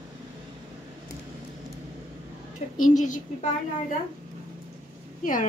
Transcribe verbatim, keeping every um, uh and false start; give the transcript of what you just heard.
Şöyle incecik biberlerden bir ara.